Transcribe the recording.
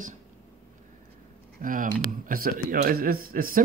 It's, you know, it's